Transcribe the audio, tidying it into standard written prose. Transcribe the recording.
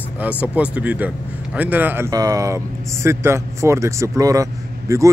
Supposed to be done. عندنا 6 Ford Explorer بيقول.